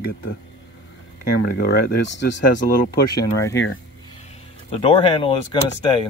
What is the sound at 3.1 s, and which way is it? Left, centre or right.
Speech, centre.